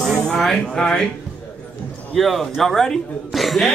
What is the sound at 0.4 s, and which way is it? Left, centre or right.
Speech, centre.